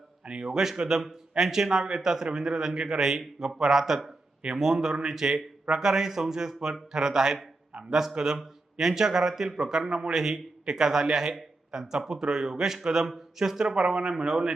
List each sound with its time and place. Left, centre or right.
0.4 s a man's voice: centre